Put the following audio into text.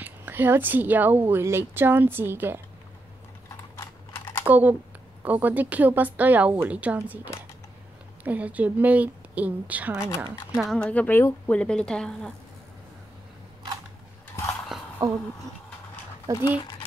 佢有設有回力裝置嘅，個個個個啲 Q bus 都有回力裝置嘅。你睇住 Made in China，嗱，我而家俾回力俾你睇下啦。哦，有啲。